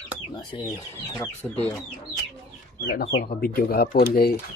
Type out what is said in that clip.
Na si Rhapsody oh. Wala na ko naka-video gahapon kay.